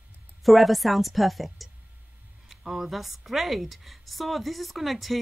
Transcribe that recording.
Forever sounds perfect. Oh, that's great. So this is gonna take